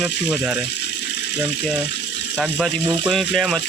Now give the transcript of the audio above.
નથી વધારે, કેમ કે શાકભાજી બહુ કોઈ એટલે એમ જ.